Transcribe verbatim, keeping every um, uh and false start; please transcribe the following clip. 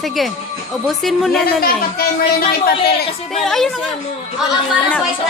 Sige, ubusin mo na lang. Yan ang dapat kay Myrna ipapili. Kasi Ayun na nga. Oo, parang white.